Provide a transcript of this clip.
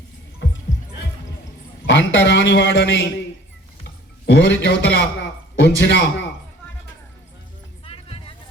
అంటరానివాడని ఊరికవతల ఉంచిన.